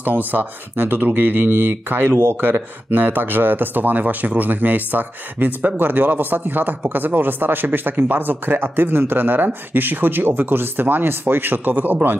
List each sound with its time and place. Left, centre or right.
0.0 s a man's voice: right